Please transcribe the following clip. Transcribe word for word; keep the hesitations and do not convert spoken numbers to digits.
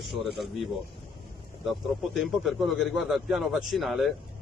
Dal vivo da troppo tempo. Per quello che riguarda il piano vaccinale,